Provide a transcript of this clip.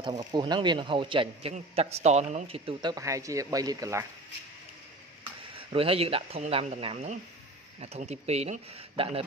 ធំកម្ពស់ហ្នឹងវានឹងហូរចេញអញ្ចឹងទឹកស្តក្នុងជាទូទៅប្រហែលជា3លីត្រកន្លះរួចហើយយើងដាក់ធុងដាំដំណាំហ្នឹងអាធុងទី2ហ្នឹងដាក់នៅ។